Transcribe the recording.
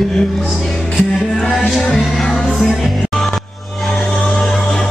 Can't imagine anything.